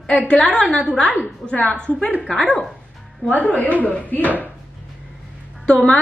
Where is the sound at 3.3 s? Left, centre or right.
Left.